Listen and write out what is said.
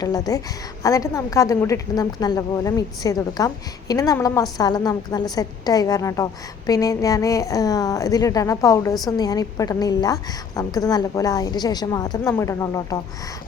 ഉള്ളത്. എന്നിട്ട് നമുക്ക് അതും കൂടി ഇട്ടിട്ട് നമുക്ക് നല്ലപോലെ മിക്സ് ചെയ്ത് കൊടുക്കാം. ഇനി നമ്മളെ മസാല നമുക്ക് നല്ല സെറ്റായി വരണം കേട്ടോ. പിന്നെ ഞാൻ ഇതിലിടണ പൗഡേഴ്സൊന്നും ഞാൻ ഇപ്പോൾ ഇടണില്ല. നമുക്കിത് നല്ലപോലെ ആയതിന് ശേഷം മാത്രം നമ്മൾ ഇടണുള്ളൂ കേട്ടോ.